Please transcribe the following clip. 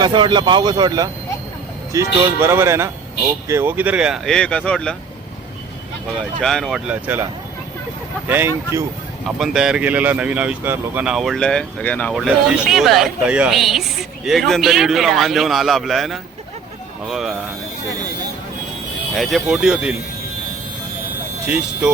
कसं वाटलं पाव? कसं वाटलं? चीज टोस्ट बरोबर आहे ना? ओके. ओ किधर गया? ए, कसं वाटलं? बघा, छान वाटलं. चला, thank you. आपण तयार केलेला नवीन आविष्कार लोकांना आवडलाय, सगळ्यांना आवडलाय. चीज टोस्ट आज तयार. एक जण तरी व्हिडिओला मान देऊन आला आपला, आहे ना? हा बघा, चला. ह्याचे 40 होतील चीज टोस्ट.